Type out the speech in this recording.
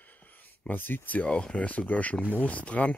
Man sieht sie auch, da ist sogar schon Moos dran.